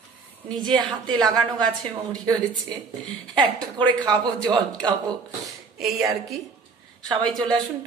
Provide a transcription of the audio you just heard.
নিজে হাতে লাগানো গাছে মৌরি হয়েছে, একটা করে খাবো, জল খাবো, এই আর কি। সবাই চলে আসুন।